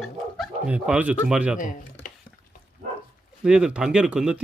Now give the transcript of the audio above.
네, 빠르죠. 두 마리라도. 네. 근데 얘들 단계를 건너뛰.